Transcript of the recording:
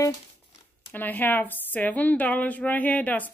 And I have $7 right here. That's